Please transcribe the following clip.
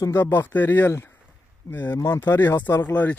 Bunda bakteriyel mantari hastalıklar.